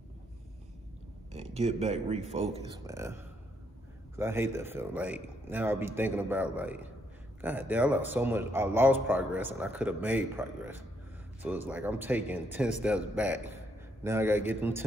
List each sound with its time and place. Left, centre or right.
1.3 s a man's voice: centre